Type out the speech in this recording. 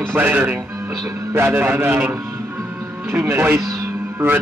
Pleasure rather than meaning. 2 minutes. Voice.